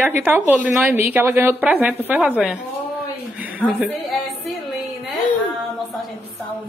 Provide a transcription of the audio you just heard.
Aqui tá o bolo de Noemi, que ela ganhou de presente, não foi, Rosanha? Foi. É Cilene, né? A nossa agente de saúde.